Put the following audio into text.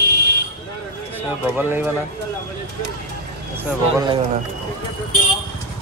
इसमें बबल नहीं बना, इसमें बबल नहीं बना।